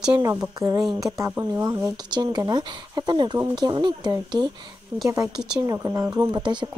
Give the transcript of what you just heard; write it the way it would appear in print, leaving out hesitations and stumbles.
Kitchen rok bo kwrwi, hinkhe tabukni o hinkhe kitchen gwnang, haiphano room khe onek dirty, hinkhe ba kitchen rok gwnang room bo teisa.